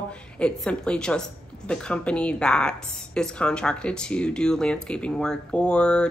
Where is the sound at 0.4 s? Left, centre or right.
Centre.